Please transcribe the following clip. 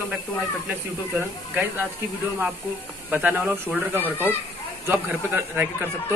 Back to my fitness YouTube channel. Guys, आज की video में आपको बताने वाला हूँ शोल्डर का वर्कआउट जो आप घर पे रह के कर सकते हो।